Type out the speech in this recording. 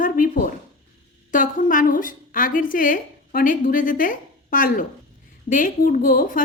Before. তখন মানুষ আগের চেয়ে অনেক দূরে যেতে পারল। They could go.